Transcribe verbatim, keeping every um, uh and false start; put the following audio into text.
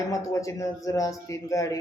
महत्वाची नजर असतील गाडी.